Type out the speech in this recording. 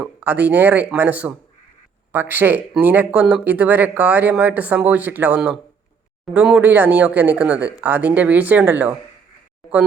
അതിനേറെ മനസ്സും. പക്ഷേ നിനക്കൊന്നും ഇതുവരെ കാര്യമായിട്ട് സംഭവിച്ചിട്ടില്ല ഒന്നും. കൊടുമുടിയിലാണ് നീയൊക്കെ നിൽക്കുന്നത്. അതിന്റെ വീഴ്ചയുണ്ടല്ലോ.